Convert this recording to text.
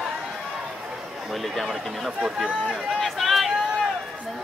मैले camera किनेन 4K भन्ने।